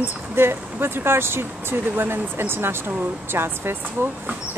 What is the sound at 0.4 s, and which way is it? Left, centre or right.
Speech, right.